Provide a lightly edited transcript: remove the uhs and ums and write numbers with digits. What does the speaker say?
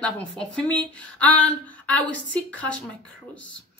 Now from me, and I will still catch my cruise.